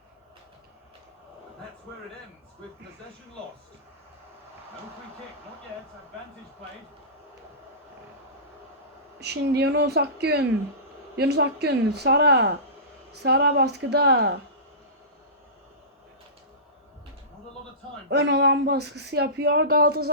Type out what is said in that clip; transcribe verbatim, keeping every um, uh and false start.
And that's where it ends with possession lost. No free kick, not yet. Advantage played. Şimdi Yunus Akgün. Yunus Akgün. Sara. Sara baskıda. Not a lot of time. Ön alan baskısı yapıyor Galatasaray.